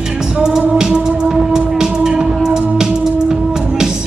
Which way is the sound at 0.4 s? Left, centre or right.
Centre.